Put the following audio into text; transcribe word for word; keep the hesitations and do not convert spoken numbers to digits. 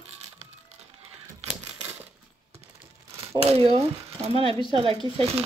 Oyo mama na biso alakisaki.